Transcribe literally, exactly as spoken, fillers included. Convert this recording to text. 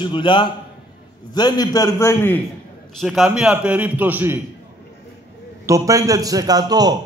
Δουλειά δεν υπερβαίνει σε καμία περίπτωση το πέντε τοις εκατό.